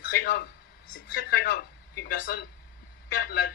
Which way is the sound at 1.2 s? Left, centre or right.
Left.